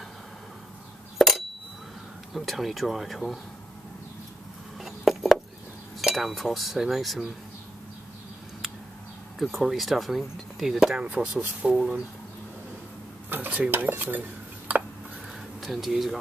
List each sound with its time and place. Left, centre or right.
1.1 s a sound: centre
2.3 s speech: centre
4.7 s a sound: centre
5.9 s speech: centre
9.4 s speech: centre
13.3 s dishes: right
15.6 s speech: centre